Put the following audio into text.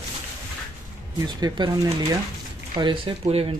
Newspaper हमने लिया और इसे पूरे।